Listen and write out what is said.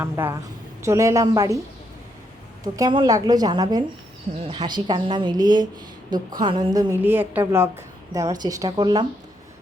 আমরা চলে এলাম বাড়ি। তো কেমন লাগলো জানাবেন। হাসি কান্না মিলিয়ে, দুঃখ আনন্দ মিলিয়ে একটা ব্লগ দেওয়ার চেষ্টা করলাম।